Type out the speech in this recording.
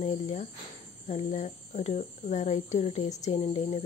ഇല്ല, നല്ല ഒരു വെറൈറ്റി ഒരു ടേസ്റ്റ് ചെയ്യുന്നുണ്ടായിരുന്നത്.